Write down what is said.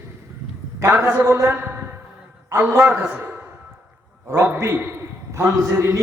কার কাছে বললেন? আল্লাহর কাছে। রব্বি ফানজিরনি।